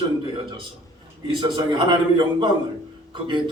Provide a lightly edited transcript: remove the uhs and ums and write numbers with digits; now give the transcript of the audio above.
되어져서 이 세상에 하나님의 영광을 크게.